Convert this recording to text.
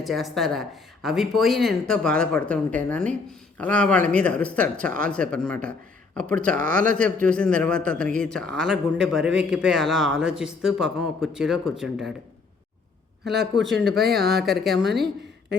చేస్తారా, అవి పోయి నేను ఎంతో బాధపడుతూ ఉంటానని అలా వాళ్ళ మీద అరుస్తాడు చాలాసేపు అనమాట. అప్పుడు చాలాసేపు చూసిన తర్వాత అతనికి చాలా గుండె బరువెక్కిపోయి అలా ఆలోచిస్తూ పాపం ఒక కుర్చీలో కూర్చుంటాడు. అలా కూర్చుండిపోయి ఆఖరికి అమ్మని.